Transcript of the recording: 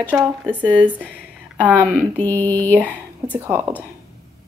Y'all, this is the, what's it called?